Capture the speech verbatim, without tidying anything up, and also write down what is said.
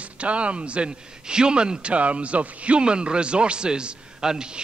Terms, in human terms of human resources and